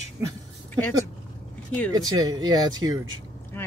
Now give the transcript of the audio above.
It's huge. Yeah, it's huge.